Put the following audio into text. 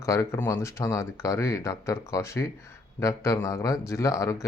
ಕಾರ್ಯಕ್ರಮ ಅನುಷ್ಠಾನಾಧಿಕಾರಿ doctor Kashi, doctor Nagaraj, ಜಿಲ್ಲಾ ಆರೋಗ್ಯ.